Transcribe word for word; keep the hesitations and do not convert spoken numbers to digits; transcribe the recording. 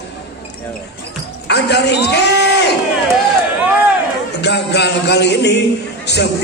Ada Rizky gagal kali ini.